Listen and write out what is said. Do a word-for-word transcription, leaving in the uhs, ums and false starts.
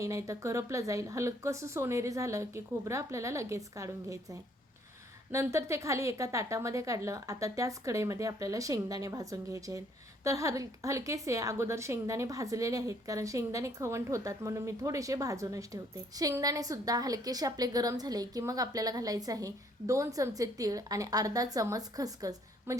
नाही तर करपलं जाईल. हलकंसं सोनेरी झालं की खोबरं आपल्याला लगेच काढून घ्यायचं आहे. नंतर ते खाली एका ताटामध्ये काढलं. आता त्याच कढईमध्ये आपल्याला शेंगदाणे भाजून घ्यायचे आहेत. तर हल हलकेसे अगोदर शेंगदाणे भाजलेले आहेत, कारण शेंगदाणे खवंट होतात म्हणून मी थोडेसे भाजूनच ठेवते. शेंगदाणेसुद्धा हलकेसे आपले गरम झाले की मग आपल्याला घालायचं आहे दोन चमचे तीळ आणि अर्धा चमच खसखस. म्हणजे.